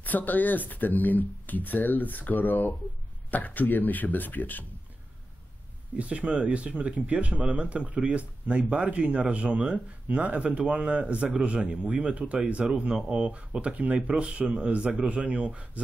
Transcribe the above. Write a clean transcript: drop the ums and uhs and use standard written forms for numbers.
Co to jest ten miękki cel, skoro tak czujemy się bezpieczni? Jesteśmy takim pierwszym elementem, który jest najbardziej narażony na ewentualne zagrożenie. Mówimy tutaj zarówno o takim najprostszym zagrożeniu ze